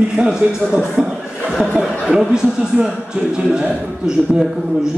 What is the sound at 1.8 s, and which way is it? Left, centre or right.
Speech, centre.